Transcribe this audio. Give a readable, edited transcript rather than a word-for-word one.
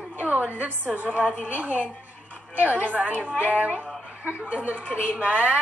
ايوا واللبس وجرادي ليهن. ايوا دابا غنبداو ندهنوا الكريمة.